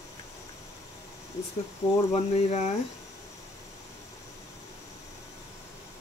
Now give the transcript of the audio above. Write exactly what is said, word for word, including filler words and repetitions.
इसका कोर बन नहीं रहा है।